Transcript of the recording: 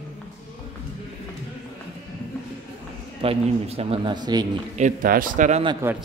Поднимемся мы на средний этаж. Сторона квартиры.